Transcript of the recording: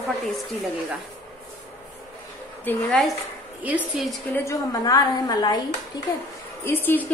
बहुत टेस्टी लगेगा। देखिएगा इस चीज के लिए जो हम बना रहे हैं मलाई, ठीक है, इस चीज के।